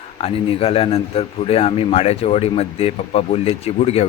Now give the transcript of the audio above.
आणि निघाल्यानंतर पुढे आम्ही माड्याच्या वाडीमध्ये पप्पा बोलले चिबूड घेऊ.